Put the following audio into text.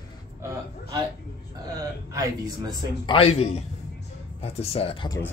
Ivy's missing. Ivy. I have to say, I thought there was.